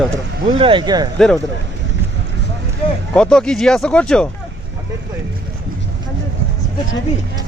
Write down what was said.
भूल रहा है क्या? দে দাও, দে দাও। কত কি জিজ্ঞাসা করছো? ছবি।